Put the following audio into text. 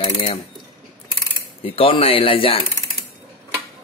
Anh em. Thì con này là dạng.